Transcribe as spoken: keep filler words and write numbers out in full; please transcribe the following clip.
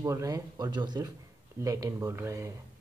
बोल रहे हैं और जो सिर्फ लैटिन बोल रहे हैं।